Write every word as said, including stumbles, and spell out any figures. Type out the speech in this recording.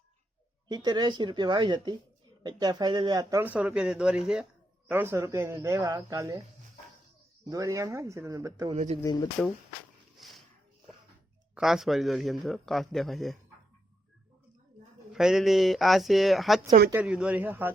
સિત્તેર એંશી રૂપિયામાં આવી જતી. અત્યારે ફાઇનલી આ ત્રણસો રૂપિયાની દોરી છે. ત્રણસો રૂપિયાની લેવા કાલે. દોરી આમ સારી છે, તમને બતાવું, નજીક જઈને બતાવું. કાચવાળી દોરી છે, એમ તો કાચ દેખાય છે. ફાઇનલી આ છે સાતસો મીટર દોરી છે. સાત.